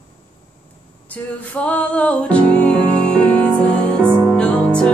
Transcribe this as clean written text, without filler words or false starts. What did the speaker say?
To follow Jesus, no.